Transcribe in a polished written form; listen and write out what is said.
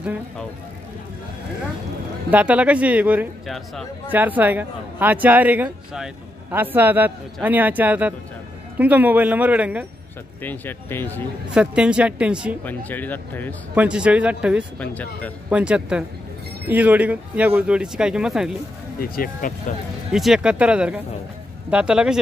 तुम्ही? हो. दाताला कशी आहे गोरे? 4-6. 4-6 आहे का? हा चार आहे का? 6 आहे तो. हा सहा दात आणि हा चार दात. तो चार. तुमचा मोबाईल नंबर भेटेल का? 8788. 8788. 4528. 4528. 75. 75. ही जोडी, या जोडीची काय किंमत सांगितली? याची 71. हिची 71,000 का? हो. दाताला कशी?